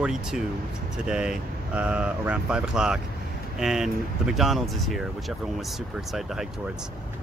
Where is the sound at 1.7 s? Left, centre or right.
Right.